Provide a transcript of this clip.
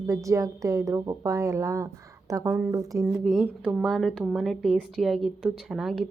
ಬಜ್ಜಿ ಹಾಕ್ತಾಯಿದ್ರು ಪಾಪ. ಎಲ್ಲ ತಗೊಂಡು ತಿಂದ್ವಿ. ತುಂಬ ಅಂದರೆ ತುಂಬಾ ಟೇಸ್ಟಿಯಾಗಿತ್ತು, ಚೆನ್ನಾಗಿತ್ತು.